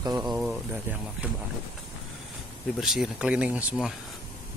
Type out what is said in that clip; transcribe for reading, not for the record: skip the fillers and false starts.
Kalau udah ada yang pakai baru dibersihin, cleaning semua.